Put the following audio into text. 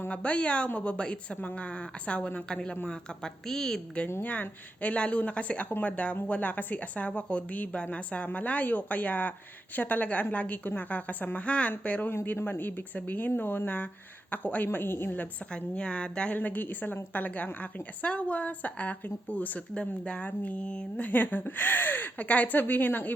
Mga bayaw, mababait sa mga asawa ng kanilang mga kapatid, ganyan. Eh lalo na kasi ako, madam, wala kasi asawa ko, di ba, nasa malayo, kaya siya talaga ang lagi ko nakakasamahan. Pero hindi naman ibig sabihin no na ako ay mai-inlove sa kanya dahil nag-iisa lang talaga ang aking asawa sa aking puso't damdamin. Kahit sabihin ng